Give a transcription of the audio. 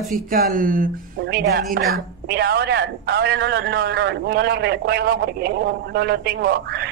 Fiscal, Mira, Danila? Mira, ahora no lo recuerdo porque no lo tengo.